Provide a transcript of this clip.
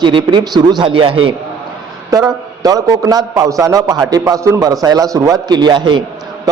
रिपरिप सुरू झाली आहे. तर तळकोकणात पावसानं पहाटेपासून बरसायला सुरुवात केली आहे.